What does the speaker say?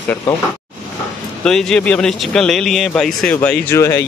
करता हूँ। तो ये जी अभी हमने चिकन ले लिए हैं भाई से। भाई जो है।